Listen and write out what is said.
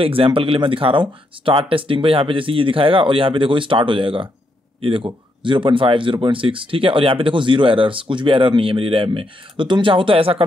Example के लिए मैं दिखा रहा हूँ, स्टार्ट टेस्टिंग पे यहाँ पे जैसे ये दिखाएगा और यहाँ पे देखो स्टार्ट हो जाएगा, ये देखो 0.5 0.6, ठीक है। और यहाँ पे देखो जीरो एरर्स, कुछ भी एरर नहीं है मेरी रैम में। तो तुम चाहो तो ऐसा कर